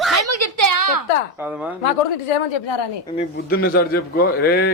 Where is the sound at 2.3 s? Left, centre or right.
Left.